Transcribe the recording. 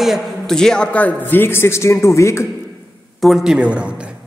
है। तो ये आपका week 16 to week 20 में हो रहा होता है।